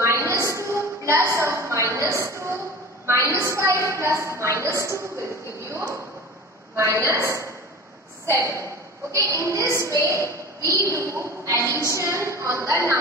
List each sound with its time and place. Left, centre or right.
0.0 s a sound: right
3.1 s a woman's voice: right
5.7 s a sound: right
6.8 s a woman's voice: right
10.2 s a woman's voice: left
10.9 s a woman's voice: right